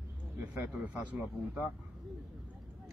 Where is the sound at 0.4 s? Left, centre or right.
Right.